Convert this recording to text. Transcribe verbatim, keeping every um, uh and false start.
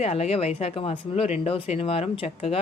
అలాగే వైశాఖ మాసంలో రెండవ శనివారం చక్కగా.